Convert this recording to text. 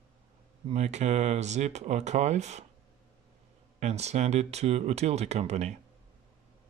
Make a zip archive and send it to utility company.